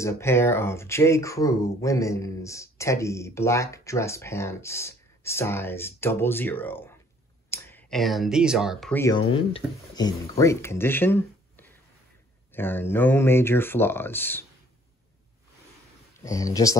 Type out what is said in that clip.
A pair of J.Crew women's teddy black dress pants, size 00. And these are pre-owned in great condition. There are no major flaws. And just